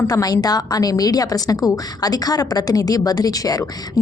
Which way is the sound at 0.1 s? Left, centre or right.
Left.